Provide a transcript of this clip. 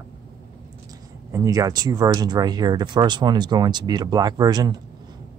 And you got two versions right here. The first one is going to be the black version.